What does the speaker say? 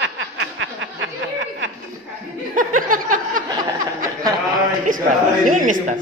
Did you hear me? He's crying. You missed us.